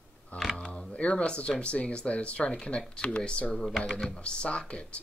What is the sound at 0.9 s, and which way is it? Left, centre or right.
Speech, left.